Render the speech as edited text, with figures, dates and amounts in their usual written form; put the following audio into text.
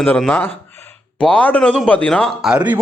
தான். பாடினதும் பார்த்தீங்கன்னா.